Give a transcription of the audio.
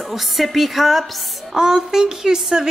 Sippy cups. Oh, thank you, Savannah.